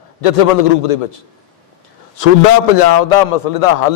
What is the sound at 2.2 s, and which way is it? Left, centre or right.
Speech, left.